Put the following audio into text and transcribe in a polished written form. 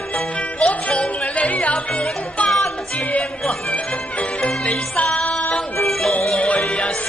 我同你啊本班正喎，你生來啊。